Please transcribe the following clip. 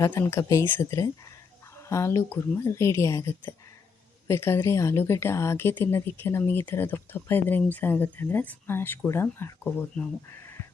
ತನಕ ಬೇಯಿಸಿದ್ರೆ ಆಲೂ ಕುರ್ಮ ರೆಡಿ ಆಗುತ್ತೆ. ಬೇಕಾದರೆ ಆಲೂಗಡ್ಡೆ ಹಾಗೆ ತಿನ್ನೋದಕ್ಕೆ ನಮಗೆ ಈ ಥರ ದಪ್ಪ ದಪ್ಪ ಇದ್ದರೆ ಹಿಂಸೆ ಆಗುತ್ತೆ ಅಂದರೆ ಸ್ಮ್ಯಾಶ್ ಕೂಡ ಮಾಡ್ಕೋಬೋದು ನಾವು.